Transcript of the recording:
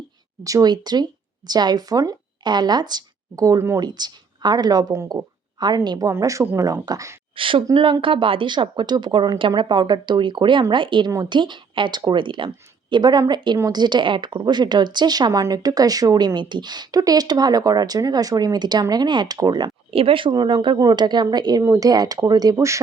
জয়িত্রী, জায়ফল, এলাচ, গোলমরিচ আর লবঙ্গ। আর নেব আমরা শুকনো লঙ্কা। শুকনো লঙ্কা বাদে সবকটি উপকরণকে আমরা পাউডার তৈরি করে আমরা এর মধ্যে অ্যাড করে দিলাম। এবার আমরা এর মধ্যে যেটা অ্যাড করব সেটা হচ্ছে সামান্য একটু কাসৌরি মেথি। তো টেস্ট ভালো করার জন্য কাসৌরি মেথিটা আমরা এখানে অ্যাড করলাম। এবার শুকনো লঙ্কার গুঁড়োটাকে আমরা এর মধ্যে অ্যাড করে দেবো।